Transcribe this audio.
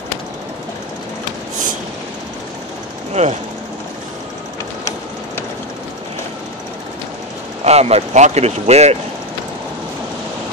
Ah, my pocket is wet.